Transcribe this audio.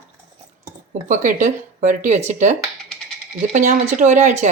ഉപ്പൊക്കെ ഇട്ട് പുരട്ടി വെച്ചിട്ട് ഇതിപ്പോൾ ഞാൻ വെച്ചിട്ട് ഒരാഴ്ച.